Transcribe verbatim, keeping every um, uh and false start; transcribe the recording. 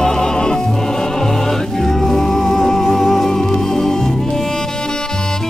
Comfort you.